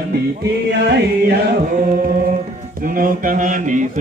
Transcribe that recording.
इया इया हो। सुनो कहानी।